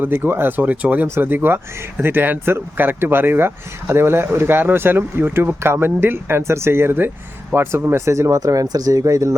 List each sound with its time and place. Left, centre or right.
0.0 s speech: right
1.0 s speech: right
8.4 s speech: right